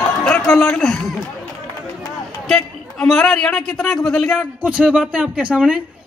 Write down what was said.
डर को लगता कि हमारा हरियाणा कितना बदल गया। कुछ बातें आपके सामने।